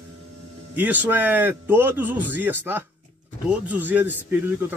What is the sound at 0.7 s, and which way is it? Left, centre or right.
Speech, centre.